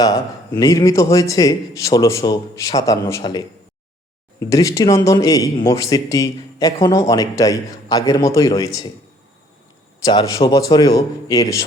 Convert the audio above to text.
নির্মিত হয়েছে 1657 সালে। দৃষ্টিনন্দন এই মসজিদটি এখনও অনেকটাই আগের মতোই রয়েছে। 400 বছরেও এর।